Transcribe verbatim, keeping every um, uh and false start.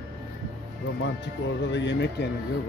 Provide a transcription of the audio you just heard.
Romantik, orada da yemek yeniliyor.